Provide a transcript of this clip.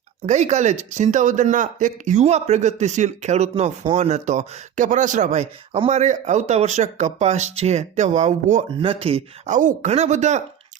ગઈકાલે જ સિંધાવદરના એક યુવા પ્રગતિશીલ ખેડૂતનો ફોન હતો કે પરાશરાભાઈ, અમારે આવતા વર્ષે કપાસ છે તે વાવવો નથી. આવું ઘણા બધા.